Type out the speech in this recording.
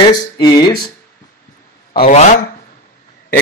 This is our